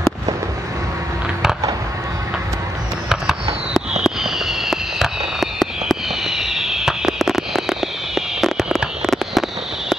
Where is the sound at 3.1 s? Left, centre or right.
Centre.